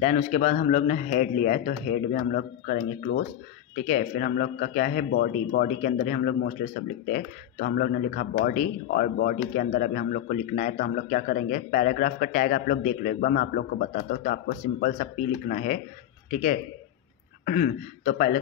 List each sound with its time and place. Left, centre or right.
0.0 s speech: left
3.0 s speech: left
3.8 s a man's voice: left